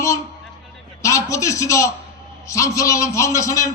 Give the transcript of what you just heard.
তার প্রতিষ্ঠিত শামসুল আলম ফাউন্ডেশনের।